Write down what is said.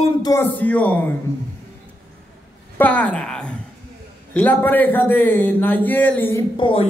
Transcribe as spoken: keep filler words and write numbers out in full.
Puntuación para la pareja de Nayeli Pollo.